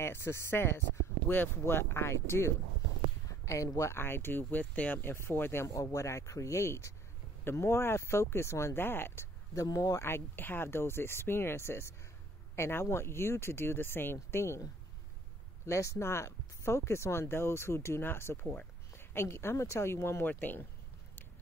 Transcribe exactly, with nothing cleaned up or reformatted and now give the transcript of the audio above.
Success with what I do and what I do with them and for them, or what I create. The more I focus on that, the more I have those experiences. And I want you to do the same thing. Let's not focus on those who do not support. And I'm gonna tell you one more thing.